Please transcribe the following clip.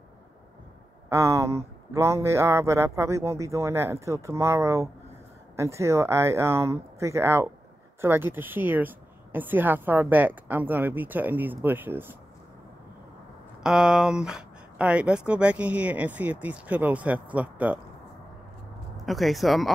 long they are, but I probably won't be doing that until tomorrow, until I figure out, till I get the shears and see how far back I'm going to be cutting these bushes. All right, let's go back in here and see if these pillows have fluffed up. Okay, so I'm